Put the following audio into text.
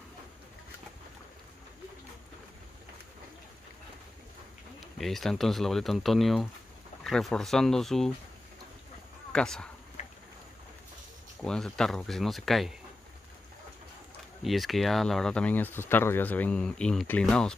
Y ahí está entonces el abuelito Antonio reforzando su casa con ese tarro, que si no se cae. Y es que ya la verdad también estos tarros ya se ven inclinados.